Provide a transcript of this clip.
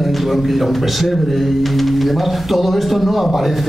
y tuvieron que ir a un pesebre y demás. Todo esto no aparece.